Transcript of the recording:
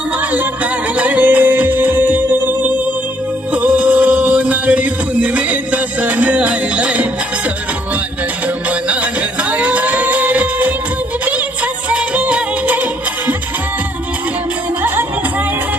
मला तारलंय. हो, नारळी पुनवेचा सण आयलाय, सर्व आनंद मनान जायलाय. पुनवेचा सण आलाय, आनंद मनात जायलाय.